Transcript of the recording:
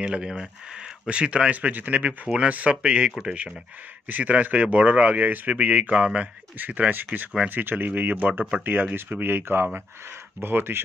लगे हुए हैं। इसी तरह इस पर जितने भी फूल हैं सब पे यही कोटेशन है। इसी तरह इसका ये बॉर्डर आ गया, इस पर भी यही काम है। इसी तरह इसकी सीक्वेंसी चली हुई, ये बॉर्डर पट्टी आ गई, इस पर भी यही काम है। बहुत ही।